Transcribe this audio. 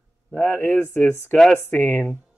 That is disgusting.